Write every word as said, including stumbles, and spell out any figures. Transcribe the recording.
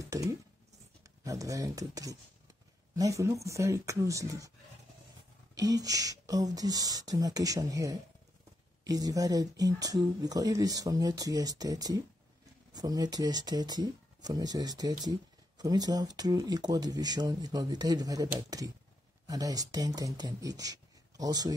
Three. Now divided into three. Now if you look very closely, each of this demarcation here is divided into, because if it's from here to here is thirty, from here to here is thirty, from here to here is thirty, for me to have two equal division, it must be thirty divided by three, and that is ten, ten, ten each. Also.